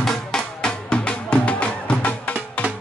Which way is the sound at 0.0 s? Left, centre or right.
Centre.